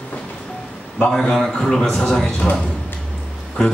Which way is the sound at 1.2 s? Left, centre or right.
Centre.